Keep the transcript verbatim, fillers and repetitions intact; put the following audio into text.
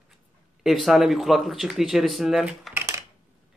Efsane bir kulaklık çıktı içerisinden.